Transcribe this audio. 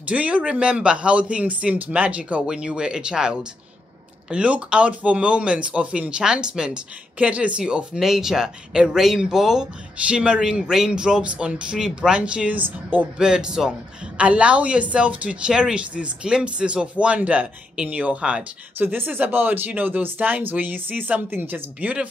Do you remember how things seemed magical when you were a child? Look out for moments of enchantment courtesy of nature, a rainbow, shimmering raindrops on tree branches, or birdsong. Allow yourself to cherish these glimpses of wonder in your heart. So this is about those times where you see something just beautiful.